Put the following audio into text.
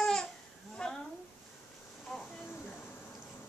Down and